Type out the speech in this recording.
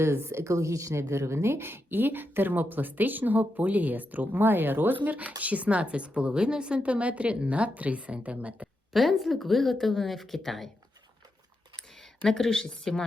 З екологічної деревини і термопластичного поліестру. Має розмір 16,5 см на 3 см. Пензлик виготовлений в Китаї. На кришечці.